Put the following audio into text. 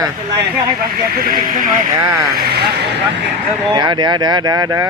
เครื่องให้ฟังเสียงขึ้นไปติดเครื่องหน่อย ฟังเสียงเทอร์โบ เดี๋ยวเดี๋ยวเดี๋ยวเดี๋ยวเดี๋ยว